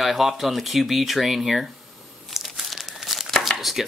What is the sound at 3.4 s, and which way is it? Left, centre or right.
Chopping, centre.